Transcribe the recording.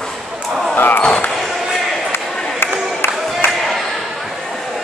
Ah.